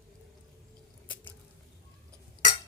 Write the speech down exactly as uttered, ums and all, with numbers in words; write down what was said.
(no speech)